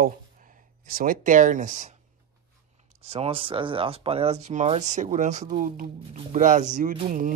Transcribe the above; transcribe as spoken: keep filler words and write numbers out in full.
São eternas. São as, as, as panelas de maior segurança do, do, do Brasil e do mundo.